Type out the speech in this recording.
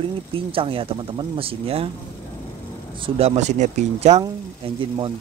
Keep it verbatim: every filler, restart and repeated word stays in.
Ini pincang ya teman-teman mesinnya. Sudah mesinnya pincang, engine mount.